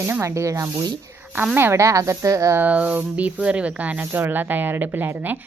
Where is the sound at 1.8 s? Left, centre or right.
Right.